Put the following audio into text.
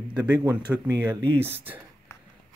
The big one took me at least